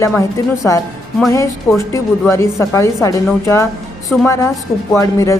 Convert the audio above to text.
माहितीनुसार महेश कोष्टी बुधवारी सकाळी 9:30च्या सुमारास कुपवाड मिरज.